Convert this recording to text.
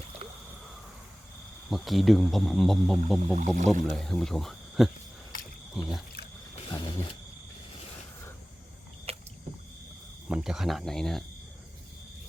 เมื่อกี้ดึงบอมบอมบอมบอมบอมบอมบอมเลยท่านผู้ชม นี่นะ อันนี้เนี่ย มันจะขนาดไหนนะ